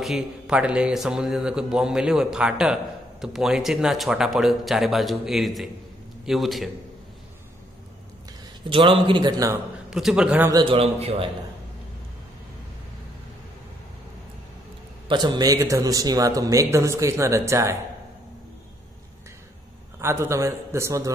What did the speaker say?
ફાટે એટલે સમુદ્રની અંદર કોઈ બોમ્બ મેલ્યો હોય, ફાટે તો પોણી છે ના છોટા પડે ચારે બાજુ, એ રીતે એવું થયું. જ્વાળામુખીની ઘટનાઓ. પૃથ્વી પર ઘણા બધા જ્વાળામુખીઓ આવેલા. પાછો મેઘધનુષની વાતો, મેઘધનુષ કઈ રીતના રચાય, આ તો તમે દસમા ધોરણ.